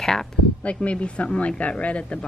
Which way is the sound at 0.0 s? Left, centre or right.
Centre.